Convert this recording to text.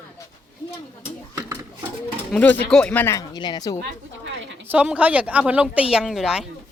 มึงดูสิโกยมานั่งอีเลยนะสู สมเขาอยากเอาเพิ่นลงเตียงอยู่ได้